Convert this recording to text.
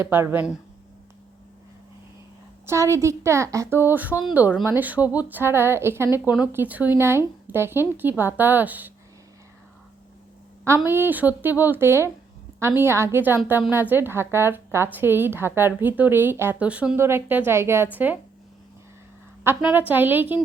পারবেন। চারিদিকটা এত সুন্দর, মানে সবুজ ছাড়া এখানে কোনো কিছুই নাই। দেখেন কি বাতাস। আমি সত্যি বলতে আমি আগে জানতাম না যে ঢাকার কাছেই, ঢাকার ভিতরেই এত সুন্দর একটা জায়গা আছে। আপনারা চাইলেই কিন্তু।